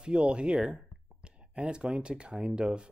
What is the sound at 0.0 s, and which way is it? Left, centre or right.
Speech, right.